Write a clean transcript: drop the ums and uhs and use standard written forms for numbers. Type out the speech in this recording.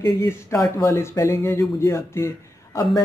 कि ये स्टार्ट वाले स्पेलिंग है जो मुझे आते हैं। अब मैं।